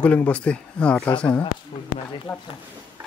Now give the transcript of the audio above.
गुलुङ बस्ती हाट लाग्छ होइन। फास्ट फुडमा चाहिँ।